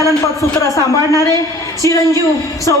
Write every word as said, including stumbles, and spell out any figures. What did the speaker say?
पद सूत्र सांभाळणारे चिरंजीव सौ.